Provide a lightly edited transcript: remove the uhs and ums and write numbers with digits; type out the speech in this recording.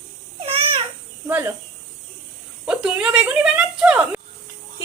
বলো। ও, তুমিও বেগুনি বানাচ্ছ?